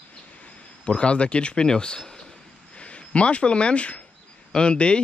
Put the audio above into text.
Por causa daqueles pneus. Mas pelo menos andei.